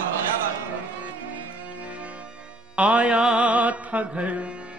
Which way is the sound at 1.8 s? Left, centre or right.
Right.